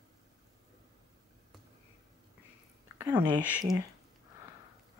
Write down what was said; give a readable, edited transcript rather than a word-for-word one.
Perché non esci?